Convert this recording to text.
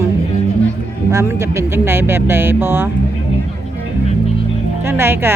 ว่ามันจะเป็นจังใดแบบใดบ่ จังใดก็